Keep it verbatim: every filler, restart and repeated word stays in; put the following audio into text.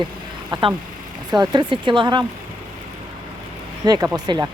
А там сказали тридцять кілограм. Яка поселяк.